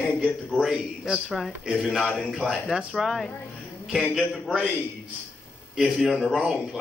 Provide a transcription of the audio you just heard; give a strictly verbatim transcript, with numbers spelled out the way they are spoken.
Can't get the grades. That's right. If you're not in class. That's right. Can't get the grades if you're in the wrong class.